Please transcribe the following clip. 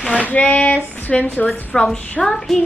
Mga dress, swimsuits from Shopee.